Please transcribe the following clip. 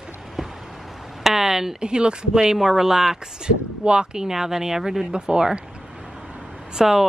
And he looks way more relaxed walking now than he ever did before. So